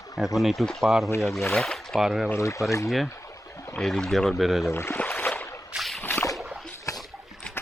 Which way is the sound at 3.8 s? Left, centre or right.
Centre.